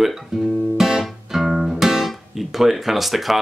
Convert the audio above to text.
It. You'd play it kind of staccato.